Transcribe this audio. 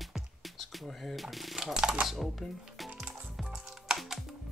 Let's go ahead and pop this open.